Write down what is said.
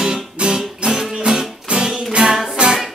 みみみみなさん。